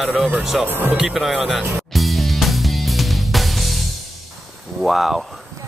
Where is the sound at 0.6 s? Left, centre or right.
Right.